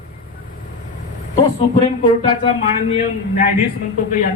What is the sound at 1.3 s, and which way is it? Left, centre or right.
A man's voice, left.